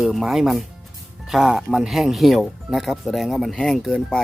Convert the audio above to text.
ไม้มัน ถ้ามันแห้งเหี่ยวนะครับ แสดงว่ามันแห้งเกินไป